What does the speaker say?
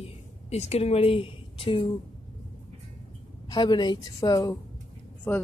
Is getting ready to hibernate for.